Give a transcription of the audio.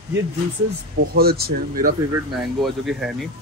ये जूसेस बहुत अच्छे हैं। मेरा फेवरेट मैंगो है जो कि है नहीं।